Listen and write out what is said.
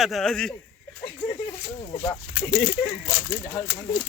હજી.